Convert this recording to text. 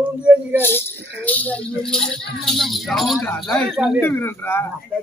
Sound அதான் சுண்டு வீரன்றா.